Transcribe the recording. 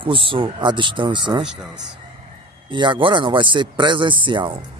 Curso à distância, né? À distância. E agora não, vai ser presencial.